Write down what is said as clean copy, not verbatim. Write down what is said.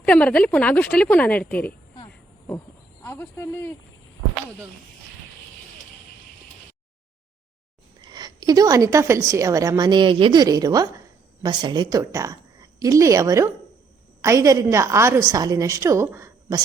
ಸೆಪ್ಟೆಂಬರ್ದಲ್ಲಿ ಪುನಃ, ಆಗಸ್ಟಲ್ಲಿ ಪುನಃ ನೆಡ್ತೀರಿ. ಓಹ್. ಆಗಸ್ಟಲ್ಲಿ, ಹೌದೌದು. ಇದು ಅನಿತಾ ಫೆಲ್ಸಿ ಅವರ ಮನೆಯ ಎದುರಿರುವ ಬಸಳೆ ತೋಟ. ಇಲ್ಲಿ ಅವರು 5ರಿಂದ 6 ಸಾಲಿನಷ್ಟು.